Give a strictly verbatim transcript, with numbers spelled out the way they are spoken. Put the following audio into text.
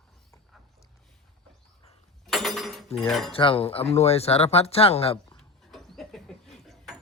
นี่ครับช่างอำนวยสารพัดช่างครับ